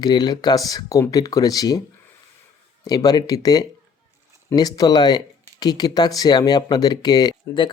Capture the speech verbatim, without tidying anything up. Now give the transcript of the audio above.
গ্রিলের কাজ কমপ্লিট করেছি। এই বাড়িটিতে নিচতলায় কি কি থাকছে আমি আপনাদেরকে দেখা।